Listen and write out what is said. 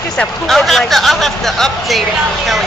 Yourself. Who would like? I'll have to update it from Kelly.